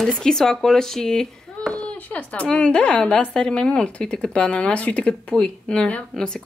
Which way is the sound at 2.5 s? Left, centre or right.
Left.